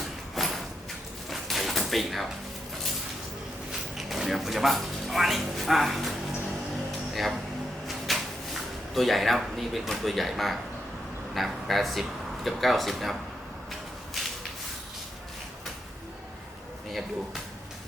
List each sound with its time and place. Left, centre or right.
0.3 s a sound: centre
3.7 s speech: centre
7.9 s cupboard open or close: centre
9.0 s speech: centre